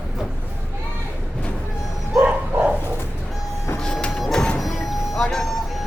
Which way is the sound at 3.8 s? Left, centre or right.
Centre.